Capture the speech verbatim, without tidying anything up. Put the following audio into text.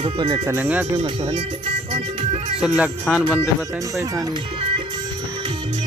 तो पहले चलेंगे आके मैं सोहले सुल्लक थान बंदे बताएं परेशानी।